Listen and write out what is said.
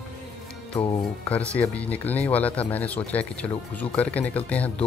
तो घर से अभी निकलने ही वाला था, मैंने सोचा कि चलो वज़ू करके निकलते हैं। दो।